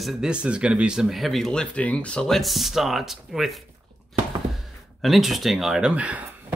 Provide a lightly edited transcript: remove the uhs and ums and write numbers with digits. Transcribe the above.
This is going to be some heavy lifting, so let's start with an interesting item.